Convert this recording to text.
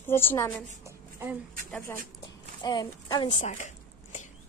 Zaczynamy. Dobrze. A więc tak.